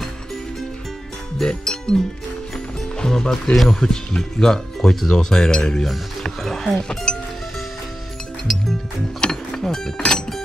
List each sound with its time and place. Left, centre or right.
1.4 s speech: centre
2.5 s music: centre
3.6 s speech: centre
6.4 s speech: centre
6.8 s speech: centre
9.2 s mechanisms: centre